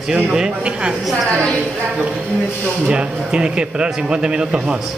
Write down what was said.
De Hans. Ya, tienes que esperar 50 minutos más.